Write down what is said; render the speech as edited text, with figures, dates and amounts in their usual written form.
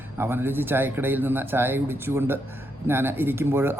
ആ വനരുചി ചായക്കടയിൽ നിന്ന് ചായ കുടിച്ചുകൊണ്ട് ഞാൻ ഇരിക്കുമ്പോൾ.